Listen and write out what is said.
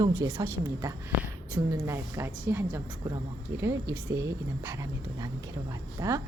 윤동주의 서시입니다. 죽는 날까지 한 점 부끄럼 없기를 잎새에 이는 바람에도 나는 괴로웠다.